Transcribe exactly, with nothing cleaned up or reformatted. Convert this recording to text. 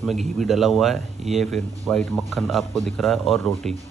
इसमें घी भी डला हुआ है। ये फिर वाइट मक्खन आपको दिख रहा है और रोटी।